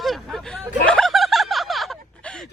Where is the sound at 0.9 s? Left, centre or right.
Centre.